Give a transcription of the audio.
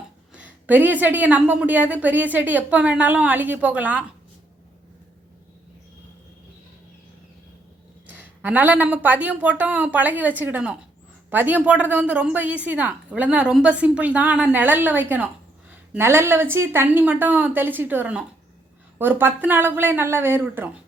பெரிய செடியை நம்ப முடியாது. பெரிய செடி எப்போ வேணாலும் அழுகி போகலாம். அதனால் நம்ம பதியம் போட்டும் பழகி வச்சுக்கிடணும். பதியம் போடுறது வந்து ரொம்ப ஈஸி தான், இவ்வளோ தான், ரொம்ப சிம்பிள் தான். ஆனால் நிழலில் வைக்கணும். நிழலில் வச்சு தண்ணி மட்டும் தெளிச்சுக்கிட்டு வரணும். ஒரு 10 நாளுக்குள்ளே நல்லா வேர் விட்டுரும்.